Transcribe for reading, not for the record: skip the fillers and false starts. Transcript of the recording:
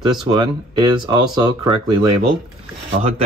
This one is also correctly labeled. I'll hook